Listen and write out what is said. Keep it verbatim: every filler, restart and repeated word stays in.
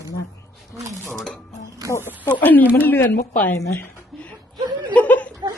โต๊ะโต๊ะอันนี้มันเลื่อนมาไปไหม